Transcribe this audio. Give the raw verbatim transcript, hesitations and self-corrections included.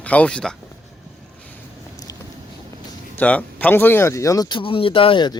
가봅시다. 자, 방송해야지. 연우튜브입니다 해야지.